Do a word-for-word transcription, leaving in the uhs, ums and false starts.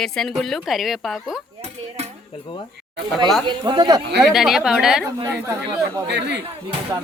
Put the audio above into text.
వేరుశనగుళ్ళు, కరివేపాకు, ధనియా పౌడర్.